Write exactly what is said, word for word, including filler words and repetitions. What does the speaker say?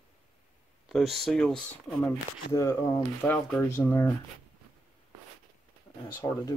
Those seals, I mean, the um, valve grooves in there, it's hard to do.